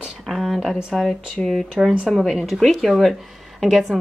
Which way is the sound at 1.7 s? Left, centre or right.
Centre.